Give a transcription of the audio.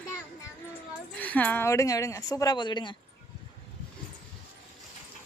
ஆ, விடுங்க விடுங்க, சூப்பராக போகுது, விடுங்க.